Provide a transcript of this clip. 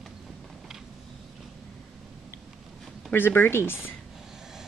Where's the birdies?